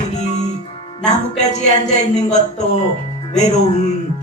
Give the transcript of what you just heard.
나뭇가지에 앉아 있는 것도 외로움.